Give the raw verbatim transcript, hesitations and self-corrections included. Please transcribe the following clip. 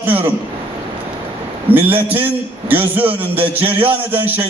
Yapmıyorum. Milletin gözü önünde cereyan eden şey.